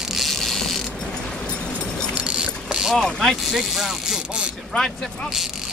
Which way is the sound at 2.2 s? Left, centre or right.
Centre.